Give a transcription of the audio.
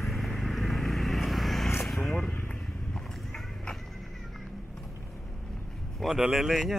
Sumur. Oh, ada lelenya.